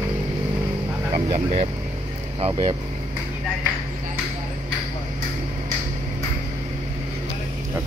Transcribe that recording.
กำยันแบบ ข้าวแบบ